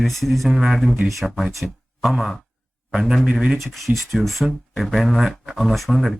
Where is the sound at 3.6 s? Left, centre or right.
Centre.